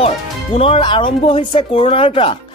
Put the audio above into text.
পুনৰ আৰম্ভ হৈছে কৰোণাৰ ত্ৰাস।